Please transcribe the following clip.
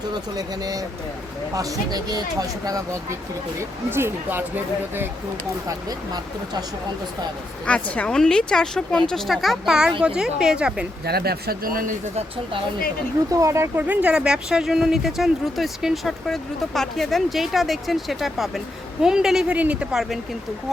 সচরাচর এখানে 500 থেকে 600 টাকা গজ বিক্রি করি, কিন্তু আজকের ভিডিওতে একটু কম থাকবে, মাত্র 450 টাকা গজ, ঠিক আছে? আচ্ছা, অনলি 450 টাকা পার গজে পেয়ে যাবেন। যারা ব্যবসার জন্য নিতে চাচ্ছেন তারাও নিতে পারেন। দ্রুত অর্ডার করবেন। যারা ব্যবসার জন্য নিতে চান দ্রুত স্ক্রিনশট করে দ্রুত পাঠিয়ে দেন, যেইটা দেখছেন সেটা পাবেন। হোম ডেলিভারি নিতে পারবেন কিন্তু।